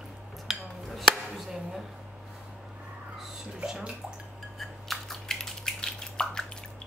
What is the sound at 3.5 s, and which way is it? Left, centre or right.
Bathtub, centre.